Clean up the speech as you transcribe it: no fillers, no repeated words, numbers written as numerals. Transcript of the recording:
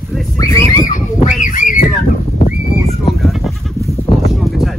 This seems already seems a lot more stronger, a lot stronger tent.